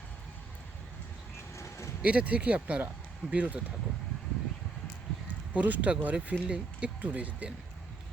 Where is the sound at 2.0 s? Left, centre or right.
Right.